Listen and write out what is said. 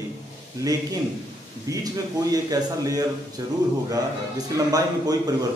लेकिन बीच में कोई एक ऐसा लेयर जरूर होगा जिसकी लंबाई में कोई परिवर्तन।